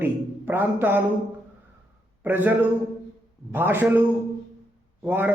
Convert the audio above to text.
ప్రాంతాలు, ప్రజలు, భాషలు వారు.